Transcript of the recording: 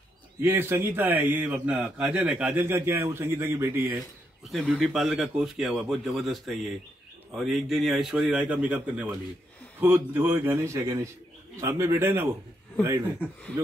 ये संगीता है, ये अपना काजल है। काजल का क्या है, वो संगीता की बेटी है, उसने ब्यूटी पार्लर का कोर्स किया हुआ, बहुत ज़बरदस्त है ये। और एक दिन ये ऐश्वर्या राय का मेकअप करने वाली है। वो गणेश है, गणेश सामने बैठा है ना वो राइट में जो।